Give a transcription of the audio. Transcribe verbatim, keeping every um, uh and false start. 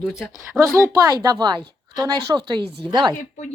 Доця, Розлупай давай. Хто знайшов, то і з'їв. Давай. Ти.